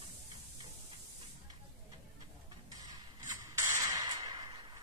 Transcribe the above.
(no speech)